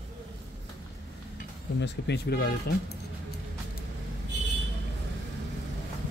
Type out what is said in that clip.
तो मैं इसके पेंच भी लगा देता हूँ।